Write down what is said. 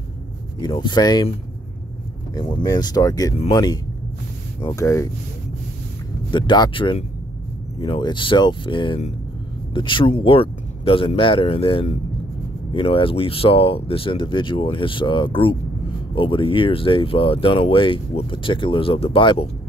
You know, fame, and when men start getting money, okay, the doctrine, you know, itself and the true work doesn't matter. And then, you know, as we saw this individual and his group over the years, they've done away with particulars of the Bible.